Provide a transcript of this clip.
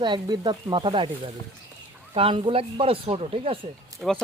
এক বিদ্যাত মাথাটা আটে যাবে, কানগুলো একবারে ছোট, ঠিক আছে। এবছর।